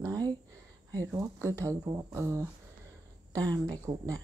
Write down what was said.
ដែរហើយរាប់គឺត្រូវរាប់តាមដែលគ្រូដាក់។